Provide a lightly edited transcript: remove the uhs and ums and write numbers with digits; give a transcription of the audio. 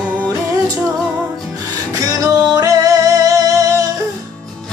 오래전 그 노래.